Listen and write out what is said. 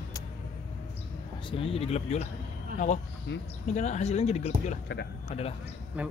Hasilnya jadi gelap jua lah. Apa? Ini karena hasilnya jadi gelap jua lah. Kada. Kada lah.